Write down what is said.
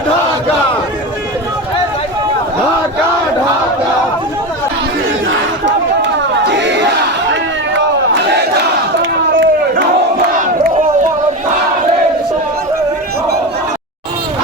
Dhaka Dhaka Dhaka.